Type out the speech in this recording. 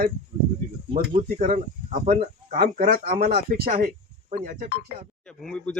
मजबूतीकरण आपण काम करत आम्हाला अपेक्षा आहे, पण याच्यापेक्षा भूमिपूजन.